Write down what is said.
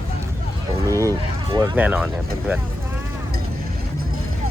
ตรงนี้ work แน่นอนเนี่ยเพื่อนๆ